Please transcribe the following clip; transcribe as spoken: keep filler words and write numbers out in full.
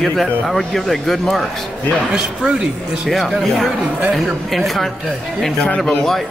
Give that I would give that good marks. Yeah. It's fruity. It's, Yeah. it's got a Yeah. fruity after, And, and kind aftertaste. and kind of a light.